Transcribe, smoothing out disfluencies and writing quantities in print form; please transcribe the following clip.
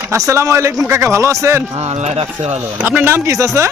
আসসালামু আলাইকুম কাকা, ভালো আছেন? হ্যাঁ, আল্লাহ রাখছে ভালো। আপনার নাম কি চাচা?